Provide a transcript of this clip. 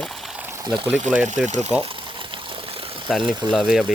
இந்த குழிக்குள்ளே எடுத்து விட்டுருக்கோம். தண்ணி ஃபுல்லாகவே அப்படி.